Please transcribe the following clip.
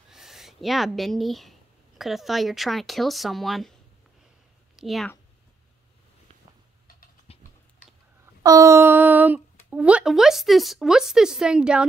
Yeah, Bendy. Could have thought you were trying to kill someone. Yeah. What's this thing down